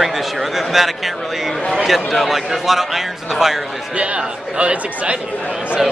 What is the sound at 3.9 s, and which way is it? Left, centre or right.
Speech, right.